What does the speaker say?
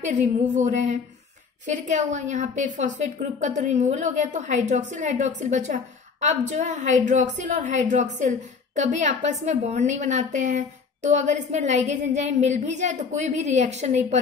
पे रिमूव हो रहे हैं। फिर क्या हुआ, यहाँ पे फॉस्फेट ग्रुप का तो रिमूवल हो गया, तो हाइड्रोक्सिल हाइड्रोक्सिल बचा। अब जो है हाइड्रोक्सिल और हाइड्रोक्सिल कभी आपस में बॉन्ड नहीं बनाते हैं, तो अगर इसमें लाइगेज एंजाइम मिल भी जाए तो कोई भी रिएक्शन नहीं।